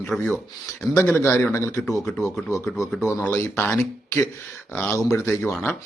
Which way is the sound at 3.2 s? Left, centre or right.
Left.